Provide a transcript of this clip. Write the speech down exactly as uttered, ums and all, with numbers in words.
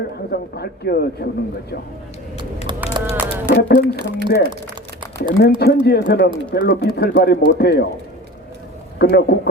항상 밝혀주는 거죠. 태평성대 대명천지에서는 별로 빛을 발휘 못해요. 그러나 국가